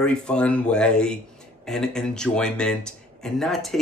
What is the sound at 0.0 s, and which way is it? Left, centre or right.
Speech, centre.